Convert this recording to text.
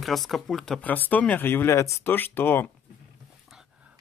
Краскопульта Простомер является то, что